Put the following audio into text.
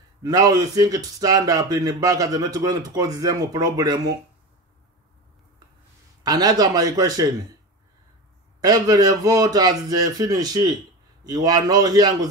Now you think to stand up in the back is not going to cause them a problem. Another my question. Every vote as they finish, you are not hearing.